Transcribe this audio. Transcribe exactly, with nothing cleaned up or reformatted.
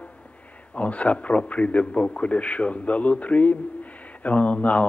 On s'approprie de beaucoup de choses de l'autrui et on a.